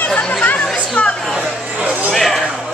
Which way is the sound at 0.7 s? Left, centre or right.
Left.